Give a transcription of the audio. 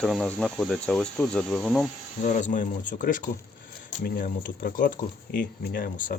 У нас знаходиться ось тут за двигуном. Зараз миємо цю кришку, міняємо тут прокладку і міняємо сам.